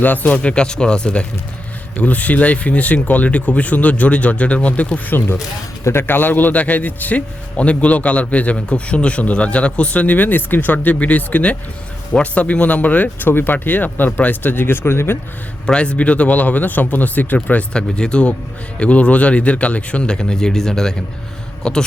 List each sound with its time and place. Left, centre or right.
0.0 s speech: left
0.4 s speech: centre; by 5.4 s left
5.8 s speech: left
15.6 s speech: centre
17.7 s speech: centre